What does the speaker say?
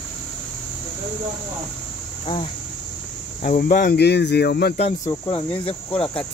Ah, abo mba ngenze, mba ntandise okukola, ngenze kukola kati.